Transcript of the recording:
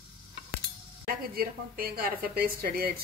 மிளகு ஜீரகம் தேங்காய் அரைச்ச பேஸ்ட் ரெடி ஆயிடுச்சு.